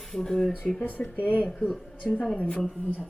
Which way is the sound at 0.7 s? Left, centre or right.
Left.